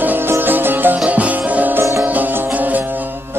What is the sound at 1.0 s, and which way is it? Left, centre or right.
Music, right.